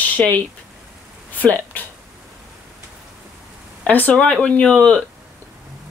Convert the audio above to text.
Shape flipped. It's alright when you're